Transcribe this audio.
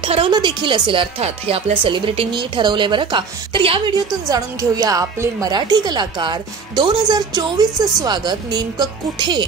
ठरवलं देखील असेल. अर्थात हे आपल्या सेलिब्रिटींनी ठरवले बरं का. तर या व्हिडिओतून जाणून घेऊया आपले मराठी कलाकार 2024चं स्वागत नेमकं कुठे.